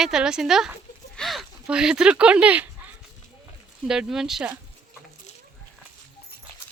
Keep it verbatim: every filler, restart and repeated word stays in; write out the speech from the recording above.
ಆಯ್ತಲ್ವ ಸಿಂಧು? ಹೆದ್ರುಕೊಂಡೆ, ದೊಡ್ಡ ಮನುಷ್ಯ.